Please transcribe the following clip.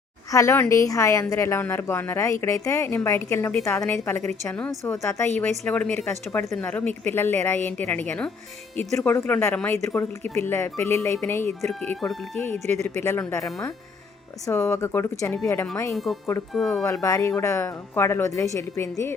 Hello అండి, hi, అందరూ ఎలా ఉన్నారు, బాగున్నారా? ఇక్కడైతే నేను బయటికి వెళ్ళినప్పుడు ఈ తాతనైతే పలకరించాను. సో తాత, ఈ వయసులో కూడా మీరు కష్టపడుతున్నారు, మీకు పిల్లలు లేరా ఏంటి అని అడిగాను. ఇద్దరు కొడుకులు ఉండారమ్మా, ఇద్దరు కొడుకులకి పెళ్ళిళ్ళు అయిపోయినాయి. ఇద్దరు కొడుకులకి ఇద్దరు ఇద్దరు పిల్లలు ఉండారమ్మా. సో ఒక కొడుకు చనిపోయాడమ్మా, ఇంకొక కొడుకు వాళ్ళ భార్య కూడా కోడలు వదిలేసి వెళ్ళిపోయింది.